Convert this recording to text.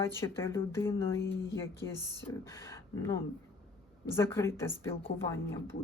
Бачите людину і якесь, ну, закрите спілкування буде.